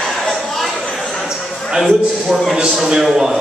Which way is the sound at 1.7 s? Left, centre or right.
Centre.